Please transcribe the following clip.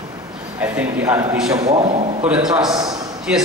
I thank the Archbishop Wong for the trust he has.